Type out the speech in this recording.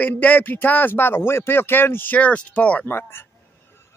Been deputized by the Whitfield County Sheriff's Department.